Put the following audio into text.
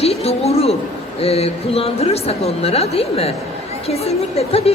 Doğru kullandırırsak onlara, değil mi? Kesinlikle. Tabii.